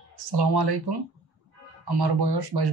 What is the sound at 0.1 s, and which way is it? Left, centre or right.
Speech, right.